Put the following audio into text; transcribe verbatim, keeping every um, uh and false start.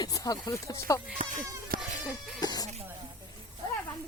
ছাগলটা সব।